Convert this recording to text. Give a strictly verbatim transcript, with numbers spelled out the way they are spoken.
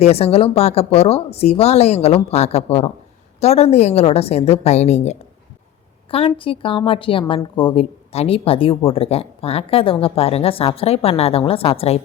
தேசங்களும் பார்க்க போகிறோம், சிவாலயங்களும் பார்க்க போகிறோம். தொடர்ந்து எங்களோட சேர்ந்து பயணிங்க. காஞ்சி காமாட்சி அம்மன் கோவில் தனி பதிவு போட்டிருக்கேன். பார்க்காதவங்க பாருங்கள். Subscribe பண்ணாதவங்களும் subscribe.